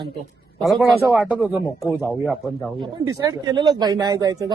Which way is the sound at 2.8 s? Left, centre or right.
Centre.